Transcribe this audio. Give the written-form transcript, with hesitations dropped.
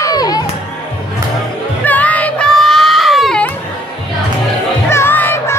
Baby! Baby!